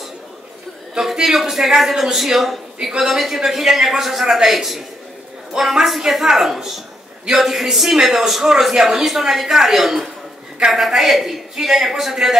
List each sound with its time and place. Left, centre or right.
0.9 s a woman's voice: centre